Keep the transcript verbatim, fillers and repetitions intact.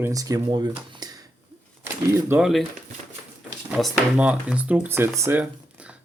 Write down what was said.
Українській мові. І далі основна інструкція — це.